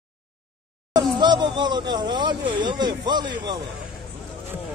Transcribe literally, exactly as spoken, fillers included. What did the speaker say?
Slabo malo nahranio, jel ne, fali malo.